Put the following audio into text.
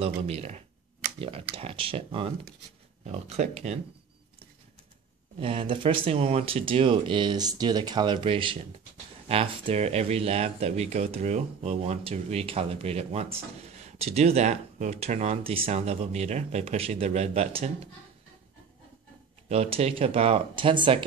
Level meter. You attach it on, it'll click in. And the first thing we want to do is do the calibration. After every lab that we go through, we'll want to recalibrate it once. To do that, we'll turn on the sound level meter by pushing the red button. It'll take about 10 seconds.